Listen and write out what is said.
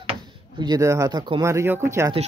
Ugye, de hát akkor már ugye a kutyát is.